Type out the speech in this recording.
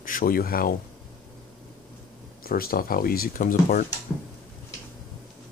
Show you how, first off, how easy it comes apart.